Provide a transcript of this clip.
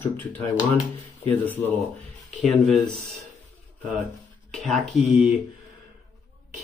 Trip to Taiwan. Here, this little canvas khaki.